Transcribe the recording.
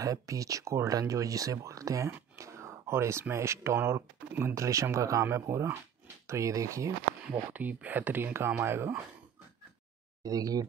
है peach golden जो जिसे बोलते हैं, और इसमें स्टोन और रेशम का काम है पूरा। तो ये देखिए बहुत ही बेहतरीन काम आएगा। ये देखिए।